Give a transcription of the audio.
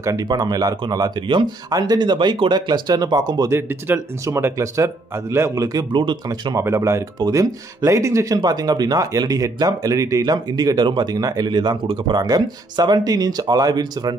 கண்டிப்பாக நம்ம எல்லாருக்கும் நல்லா தெரியும். அண்ட் then இந்த பைக்கோட கிளஸ்டர்னு பார்க்கும்போது digital instrument cluster, அதில் உங்களுக்கு ப்ளூடூத் கனெக்ஷனும் அவைலபிளாக இருக்க போகுது. லைட்டிங் செக்ஷன் பார்த்தீங்க அப்படின்னா LED headlamp, LED tail lamp, இண்டிகேட்டரும் பார்த்தீங்கன்னா எல்இடி தான் கொடுக்க போறாங்க. 17 inch alloy wheels front.